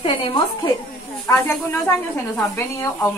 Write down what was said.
Tenemos que hace algunos años se nos han venido aumentando.